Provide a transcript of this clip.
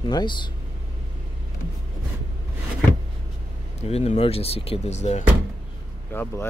Nice. Even emergency kit is there. God bless.